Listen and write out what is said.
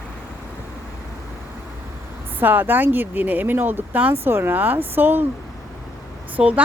Sağdan girdiğine emin olduktan sonra soldan.